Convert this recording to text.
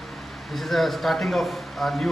This is a starting of a new.